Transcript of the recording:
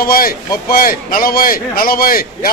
20, 30, 40, 40.